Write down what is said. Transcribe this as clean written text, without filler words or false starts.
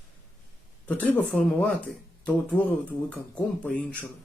То треба формувати та утворювати виконком по-іншому.